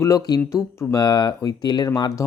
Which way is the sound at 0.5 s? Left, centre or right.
Left.